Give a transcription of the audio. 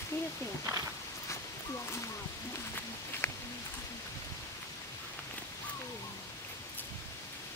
Iya, Pi.